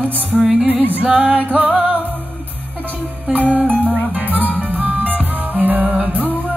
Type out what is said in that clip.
Spring is like on a Jupiter and Mars. In other